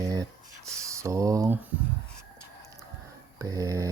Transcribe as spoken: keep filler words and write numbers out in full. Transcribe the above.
ดสอง แป